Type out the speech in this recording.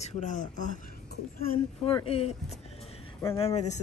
$2 off coupon for it. Remember, this